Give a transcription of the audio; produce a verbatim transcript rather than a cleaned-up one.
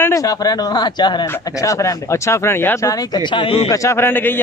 अच्छा फ्रेंड होना, अच्छा फ्रेंड, अच्छा फ्रेंड। अच्छा फ्रेंड यार, अच्छा नहीं, कच्चा नहीं। तू कच्चा फ्रेंड गई।